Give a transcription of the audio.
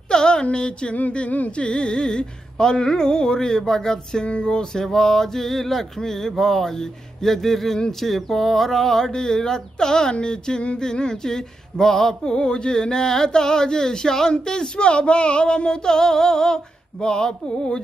రక్తాన్ని చిందించి అల్లూరి భగత్ సింగు శివాజీ లక్ష్మీబాయి ఎదిరించి పోరాడి రక్తాన్ని చిందించి బాపూజీ నేతాజీ శాంతి స్వభావముతో బాపూజీ.